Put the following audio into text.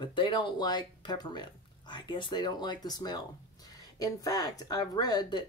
But they don't like peppermint. I guess they don't like the smell. In fact, I've read that